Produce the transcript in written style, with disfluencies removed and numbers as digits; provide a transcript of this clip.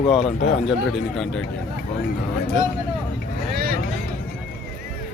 కావాలంటే అంజల్ రెడ్డిని కాంటాక్ట్ చేయండి. బాగుంది అయితే.